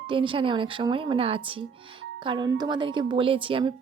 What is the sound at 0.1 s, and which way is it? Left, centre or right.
A woman's voice, right.